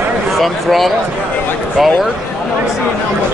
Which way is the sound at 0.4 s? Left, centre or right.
Centre.